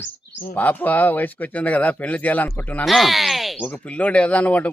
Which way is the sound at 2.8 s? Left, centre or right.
Centre.